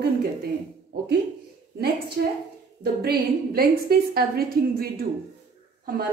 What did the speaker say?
कहते हैं। Okay, next है the brain blank space everything we do. हमारा।